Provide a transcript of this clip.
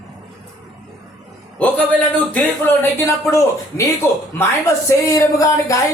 ఒకవేళ నువ్వు తీర్పులో నెగ్గినప్పుడు నీకు మహిమ శరీరము గాని.